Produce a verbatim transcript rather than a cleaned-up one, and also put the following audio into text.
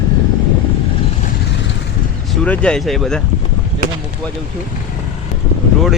સુરત જાય છે એ બધા, એ હું મૂકવા જાઉં છું. રોડ.